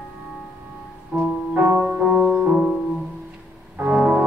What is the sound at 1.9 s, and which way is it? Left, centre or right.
Music, centre.